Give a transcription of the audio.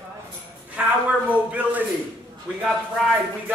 Power mobility. We got pride. We got.